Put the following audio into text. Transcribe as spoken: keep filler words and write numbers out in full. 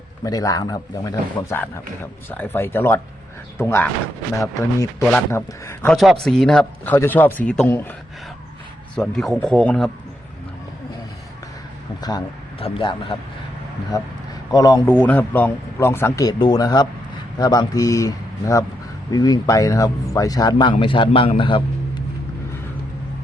ไม่ได้ล้างนะครับ ยังไม่ได้ทำความสะอาดนะครับนะครับ สายไฟจะลอด ตรงอ่างนะครับจะมีตัวรัดนะครับ เขาชอบสีนะครับ เขาจะชอบสีตรง ส่วนที่โค้งๆนะครับ ค่อนข้างทำยากนะครับ นะครับ ก็ลองดูนะครับ ลองลองสังเกตดูนะครับ ถ้าบางทีนะครับ วิ่งวิ่งไปนะครับ ไฟชาร์จมั่งไม่ชาร์จมั่งนะครับ